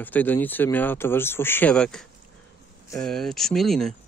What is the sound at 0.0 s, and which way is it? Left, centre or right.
Speech, centre.